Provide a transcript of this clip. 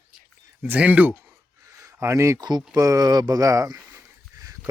झेंडू आणि खूप बघा.